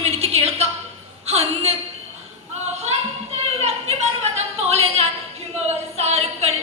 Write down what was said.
എനിക്ക് കേൾക്കാം. അന്ന് അഹന്തയുടെ അഗ്നിപർവ്വതം പോലെ ഞാൻ ഹിമവൽ സാരുക്കൾ.